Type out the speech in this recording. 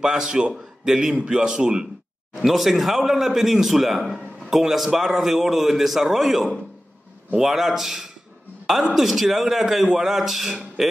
Espacio de limpio azul. Nos enjaulan la península con las barras de oro del desarrollo. Huarachi. Antüshi chiraülakai Huarachi.